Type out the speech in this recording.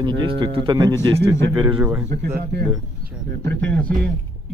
Не действует, тут она не действует, не переживай. Закидати Да. претензії.